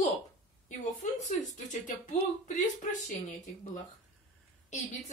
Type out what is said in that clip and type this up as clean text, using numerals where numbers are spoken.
Лоб. Его функции — стучать о пол при испрощении этих блох. И.